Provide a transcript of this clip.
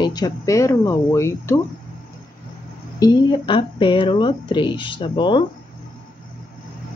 A pérola 8 e a pérola 3, tá bom?